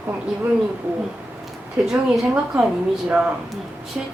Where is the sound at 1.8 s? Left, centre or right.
Centre.